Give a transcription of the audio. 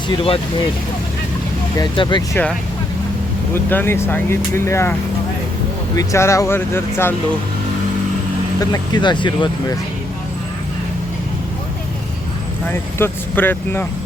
आशीर्वाद मिळेल. याच्यापेक्षा बुद्धांनी सांगितलेल्या विचारावर जर चाललो तर नक्कीच आशीर्वाद मिळेल आणि तोच प्रयत्न.